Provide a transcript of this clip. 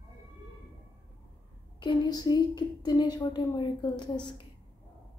Can you see कितने छोटे miracles हैं इसके।